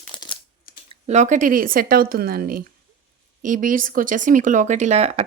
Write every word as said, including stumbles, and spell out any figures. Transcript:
Locket ఇది set అవుతుందండి. ఈ బీడ్స్కి వచ్చేసి మీకు లాకెట్ ఇలా.